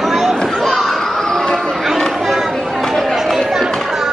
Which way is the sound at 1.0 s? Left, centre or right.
Centre.